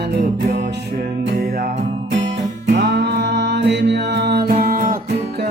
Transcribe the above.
လို့ပျော်ရွှင်နေတာငါလေးများလားခုခ။